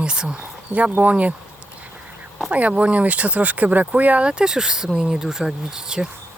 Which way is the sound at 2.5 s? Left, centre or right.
Right.